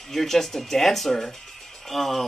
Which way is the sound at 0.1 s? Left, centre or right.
Centre.